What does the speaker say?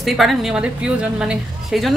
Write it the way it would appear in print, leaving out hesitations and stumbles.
বুঝতেই পারেন উনি আমাদের প্রিয়জন, মানে সেই জন্য।